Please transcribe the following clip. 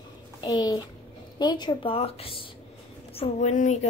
A nature box for when we go.